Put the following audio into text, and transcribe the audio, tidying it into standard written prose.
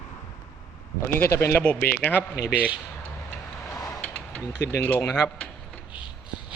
ตรงนี้ก็จะเป็นระบบเบรกนะครับนี่เบรก ดึงขึ้นดึงลงนะครับ